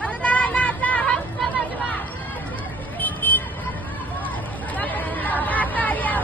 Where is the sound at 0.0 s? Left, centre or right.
Centre.